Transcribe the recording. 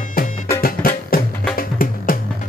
(no speech)